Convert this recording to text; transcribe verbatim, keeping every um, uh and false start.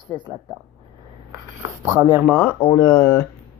Là-dedans. Premièrement, on a.